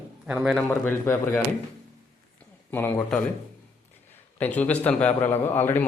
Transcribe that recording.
80 number belt paper కానీ మనం కొట్టాలి. నేను చూపిస్తాను పేపర్ ఎలాగో. ఆల్రెడీ.